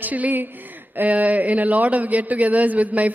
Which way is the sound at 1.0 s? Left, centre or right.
Right.